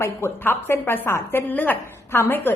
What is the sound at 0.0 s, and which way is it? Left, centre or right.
A woman's voice, left.